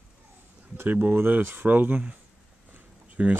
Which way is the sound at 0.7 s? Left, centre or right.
Right.